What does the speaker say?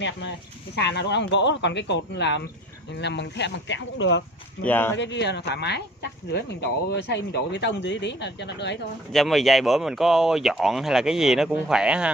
Nẹp này, cái sàn là nó bằng gỗ, còn cái cột là làm bằng thép bằng kẽm cũng được. Dạ. Cái kia là thoải mái, chắc dưới mình đổ xây mình đổ bê tông dưới tí là cho nó đỡ ấy thôi. Cho mình vài bữa mình có dọn hay là cái gì nó cũng khỏe ha.